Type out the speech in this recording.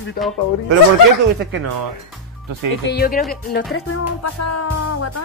Invitado favorito. ¿Pero por qué tú dices que no? Tú sí Es que yo creo que los tres tuvimos un pasado guatón.